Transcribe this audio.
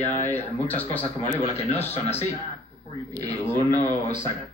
Hay muchas cosas como el ébola que no son así. Y uno